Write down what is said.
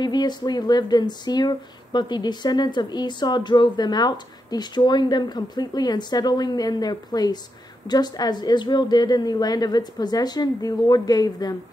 Previously lived in Seir, but the descendants of Esau drove them out, destroying them completely and settling in their place, just as Israel did in the land of its possession the Lord gave them.